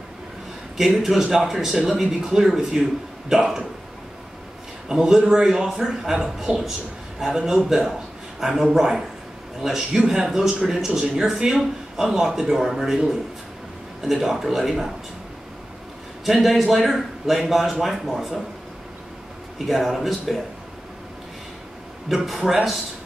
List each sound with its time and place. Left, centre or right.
0.7 s speech: centre
4.9 s speech: centre
14.3 s a man's voice: centre
16.3 s a man's voice: centre
19.6 s a man's voice: centre
22.1 s a man's voice: centre